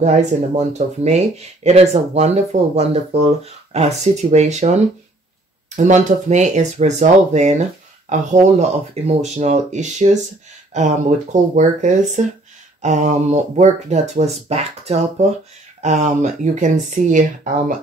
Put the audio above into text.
Guys, in the month of May. It is a wonderful, wonderful situation. The month of May is resolving a whole lot of emotional issues with co-workers, work that was backed up. You can see